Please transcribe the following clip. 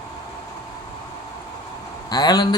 അയാളെന്റെ.